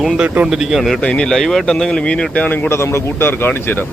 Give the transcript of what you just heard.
ചൂണ്ടയിട്ടുകൊണ്ടിരിക്കുകയാണ് കേട്ടോ. ഇനി ലൈവായിട്ട് എന്തെങ്കിലും മീൻ കിട്ടുകയാണെങ്കിൽ കൂടെ നമ്മുടെ കൂട്ടുകാർ കാണിച്ചു തരാം.